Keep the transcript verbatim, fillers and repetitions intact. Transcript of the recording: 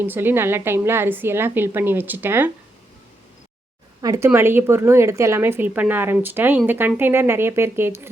சொல்லி நல்ல டைமில் அரிசியெல்லாம் ஃபில் பண்ணி வச்சுட்டேன். அடுத்து மளிகை பொருளும் எடுத்து எல்லாமே ஃபில் பண்ண ஆரம்பிச்சிட்டேன். இந்த கண்டெய்னர் நிறைய பேர் கேட்டு.